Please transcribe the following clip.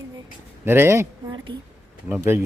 Nereye? Mardin. Ulan ben.